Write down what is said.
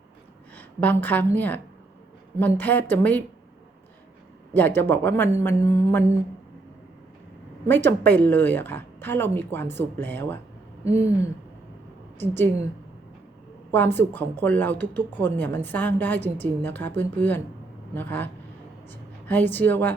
บางครั้งเนี่ย มันแทบจะไม่ อยากจะบอกว่ามันไม่จำเป็นเลยอะค่ะ ถ้าเรามีความสุขแล้วอะจริงๆ ความสุขของคนเราทุกๆคนเนี่ยมันสร้างได้จริงๆนะคะ เพื่อนๆนะคะ ให้เชื่อว่า